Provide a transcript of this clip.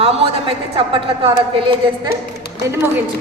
ఆమోదం అయితే చప్పట్ల ద్వారా తెలియజేస్తే దీన్ని ముగించు.